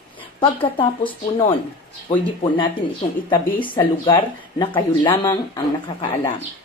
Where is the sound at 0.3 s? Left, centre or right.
Left.